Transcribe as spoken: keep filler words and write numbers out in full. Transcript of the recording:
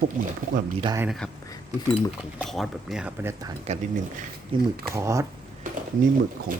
พวกหมึกพวกแบบนี้ได้นะครับ นี่คือหมึกของคอร์สแบบนี้ครับมันจะต่างกันนิดนึง นี่หมึกคอร์ส นี่หมึกของ